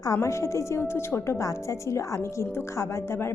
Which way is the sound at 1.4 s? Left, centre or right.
Left.